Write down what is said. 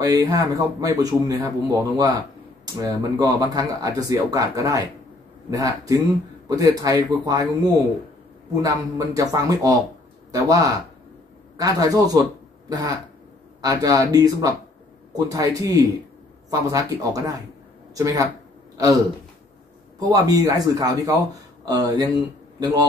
ไปห้ามให้เขาไม่ประชุมเนี่ยครับผมบอกตรงว่า มันก็บางครั้งอาจจะเสียโอกาสก็ได้ นะฮะถึงประเทศไทยควายๆโง่ๆผู้นำมันจะฟังไม่ออก แต่ว่าการถ่ายทอดสดนะฮะ อาจจะดีสำหรับคนไทยที่ฟังภาษาอังกฤษออกก็ได้ใช่ไหมครับ เพราะว่ามีหลายสื่อข่าวที่เขา ยังรอ